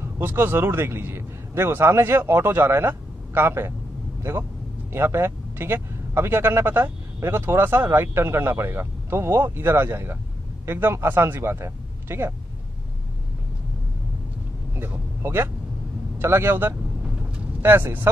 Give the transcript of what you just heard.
उसको ज़रूर देख लीजिए। देखो सामने जो ऑटो जा रहा है ना, कहाँ पे है, देखो यहाँ पे है, ठीक है। अभी क्या करना है पता है, मेरे को थोड़ा सा राइट टर्न करना पड़ेगा तो वो इधर आ जाएगा, एकदम आसान सी बात है, ठीक है। देखो हो गया, चला गया उधर। तो ऐसे सब।